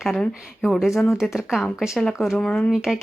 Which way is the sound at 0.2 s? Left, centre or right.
Centre.